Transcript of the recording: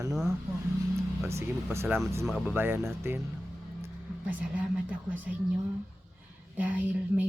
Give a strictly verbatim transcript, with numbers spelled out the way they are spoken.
Ano? Opo. O sige, magpasalamat sa mga kababayan natin. Magpasalamat ako sa inyo dahil may